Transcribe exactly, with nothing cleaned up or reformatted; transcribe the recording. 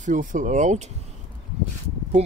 Fuel filter out. Pump.